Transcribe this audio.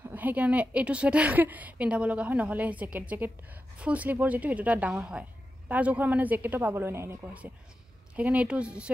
সেইকাৰণে এইটো চুৱেটাৰকে পিন্ধাব লগা হয়, নহ'লে জেকেট ফুল শ্লিভৰ যিটো, সেইটো তাৰ ডাঙৰ হয়, তাৰ জোখৰ মানে জেকেটো পাবলৈ নাই, এনেকুৱা হৈছে। সেইকাৰণে এইটো।